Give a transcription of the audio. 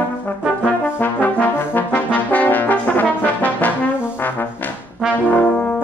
(no speech)